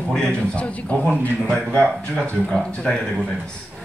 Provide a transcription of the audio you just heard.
堀江淳さんご本人のライブが10月4日、時代屋でございます。